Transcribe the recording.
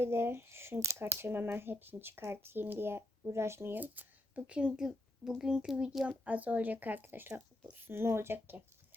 Böyle şunu çıkartıyorum hemen, hepsini çıkartayım diye uğraşmayayım. Bugünkü videom az olacak arkadaşlar. Olsun, ne olacak ki?